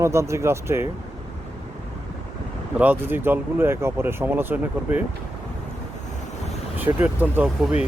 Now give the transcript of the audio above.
গণতান্ত্রিক রাষ্ট্রে রাজনৈতিক দলগুলো একে অপরের সমালোচনা করবে, সেটি অত্যন্ত খুবই।